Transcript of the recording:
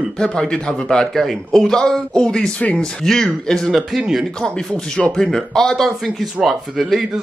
Pepe did have a bad game. Although all these things, you, as an opinion, it can't be forced as your opinion. I don't think it's right for the leaders